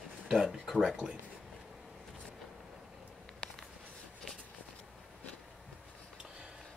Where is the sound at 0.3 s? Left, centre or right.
Centre.